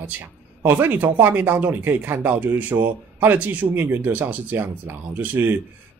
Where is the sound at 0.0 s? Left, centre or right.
Right.